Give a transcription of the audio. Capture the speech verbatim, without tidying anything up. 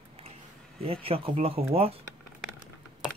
Yeah, chock-a-block of what?